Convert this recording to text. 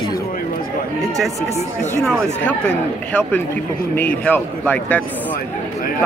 You know, it's helping people who need help. Like that's.